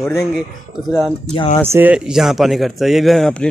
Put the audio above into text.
छोड़ देंगे तो फिर हम यहाँ से यहाँ पानी करते हैं। ये भी हम अपनी।